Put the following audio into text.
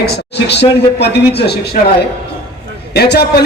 शिक्षण हे पदवीचं शिक्षण आहे. याच्या.